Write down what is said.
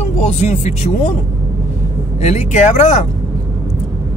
Um golzinho Fiat Uno, ele quebra.